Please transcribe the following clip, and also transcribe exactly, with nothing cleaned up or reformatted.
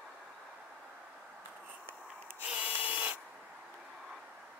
(no speech)